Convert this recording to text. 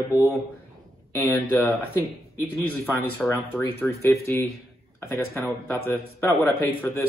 Bull. And I think you can usually find these for around $300, $350. I think that's kind of about what I paid for this.